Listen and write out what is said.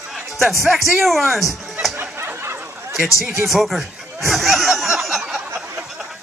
The fuck do you want? You cheeky fucker.